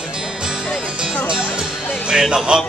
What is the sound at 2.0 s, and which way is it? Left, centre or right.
Speech, centre.